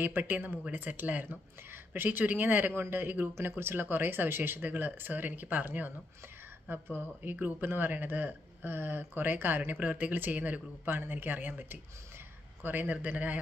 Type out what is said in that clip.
പേപ്പട്ടി എന്ന മൂവിയുടെ സെറ്റിലായിരുന്നു. പക്ഷേ ഈ ചുരുങ്ങിയ നേരം കൊണ്ട് ഈ ഗ്രൂപ്പിനെ കുറിച്ചുള്ള കുറേ സവിശേഷതകൾ സാർ എനിക്ക് പറഞ്ഞു തന്നു. അപ്പോൾ ഈ ഗ്രൂപ്പ് എന്ന് പറയുന്നത് കുറേ കാരുണ്യ പ്രവൃത്തികൾ ചെയ്യുന്ന ഒരു ഗ്രൂപ്പാണെന്ന് എനിക്കറിയാൻ പറ്റി. കുറേ നിർധനരായ